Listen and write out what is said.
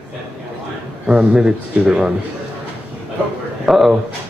Or maybe it's do the run. Uh-oh.